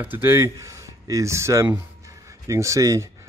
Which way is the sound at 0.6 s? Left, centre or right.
Right.